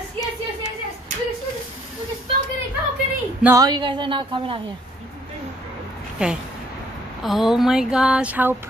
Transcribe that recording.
Yes. Lucas, Lucas, Lucas, balcony, balcony. No, you guys are not coming out here. Okay. Oh my gosh, how